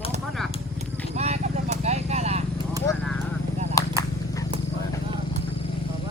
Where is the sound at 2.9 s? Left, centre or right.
Centre.